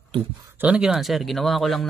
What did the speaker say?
2. So, ano ginawa, sir? Ginawa ko lang.